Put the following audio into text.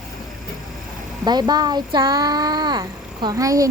บายบายจ้า ขอให้เฮ